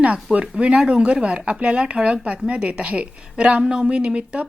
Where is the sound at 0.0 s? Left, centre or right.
Right.